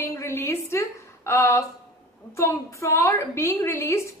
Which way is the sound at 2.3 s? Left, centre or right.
Left.